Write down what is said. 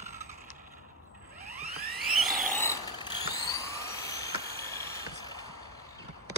(no speech)